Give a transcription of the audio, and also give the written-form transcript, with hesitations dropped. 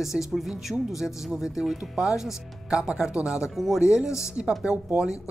16 por 21, 298 páginas, capa cartonada com orelhas e papel pólen